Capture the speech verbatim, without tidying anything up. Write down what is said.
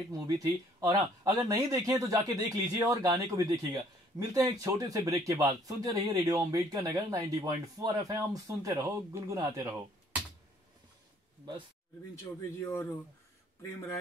Movie थी। और हाँ, अगर नहीं देखें तो जाके देख लीजिए और गाने को भी देखिएगा। मिलते हैं एक छोटे से ब्रेक के बाद। सुनते रहिए रेडियो अम्बेडकर नगर नब्बे पॉइंट चार एफ एम। सुनते रहो, गुनगुनाते रहो। बस। अरविंद चौबे जी और प्रेम राय।